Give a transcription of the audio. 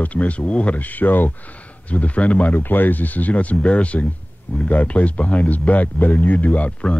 Costa Mesa. Ooh, what a show. I was with a friend of mine who plays. He says, you know, it's embarrassing when a guy plays behind his back better than you do out front.